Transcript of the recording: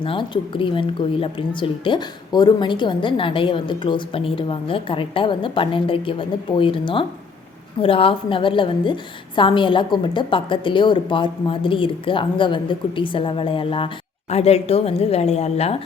தான் சுக்ரீவன் கோயில் அப்படின்னு சொல்லிட்டு 1 மணிக்கு வந்து நடையை வந்து க்ளோஸ் பண்ணிடுவாங்க. கரெக்டாக வந்து 12:30க்கு வந்து போயிருந்தோம். ஒரு ஹாஃப் அன் ஹவரில் வந்து சாமியெல்லாம் கும்பிட்டு பக்கத்துலேயே ஒரு பார்க் மாதிரி இருக்குது. அங்கே வந்து குட்டீஸ் எல்லாம் விளையாடலாம், அடல்ட்டும் வந்து விளையாடலாம்.